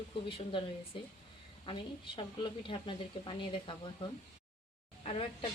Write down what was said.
খুবই সুন্দর হয়েছে। আমি সবগুলো পিঠা আপনাদেরকে বানিয়ে দেখাবো এখন। আরও একটা।